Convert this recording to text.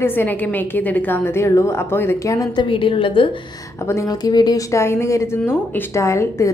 ഡിസൈനൊക്കെ മേക്ക് ചെയ്തെടുക്കാവുന്നതേ ഉള്ളൂ. അപ്പോൾ ഇതൊക്കെയാണ് ഇന്നത്തെ വീഡിയോയിലുള്ളത്. അപ്പോൾ നിങ്ങൾക്ക് ഈ വീഡിയോ ഇഷ്ടമായി എന്ന് കരുതുന്നു. ഇഷ്ടമായാൽ